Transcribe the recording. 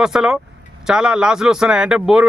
వ్యవస్థలో చాలా లాసులు వస్తున్నాయి. అంటే బోర్.